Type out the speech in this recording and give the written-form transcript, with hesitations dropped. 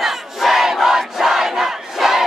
Shame on China!